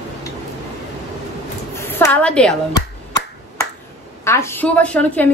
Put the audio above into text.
Fala dela. A chuva achando que ia me